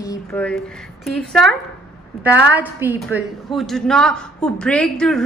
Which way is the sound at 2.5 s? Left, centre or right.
Centre.